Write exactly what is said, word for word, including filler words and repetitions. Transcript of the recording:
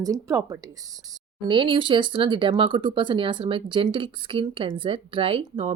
Properties. నేను use చేస్తున్నది Derma Co two percent niacinamide gentle skin cleanser, dry, normal.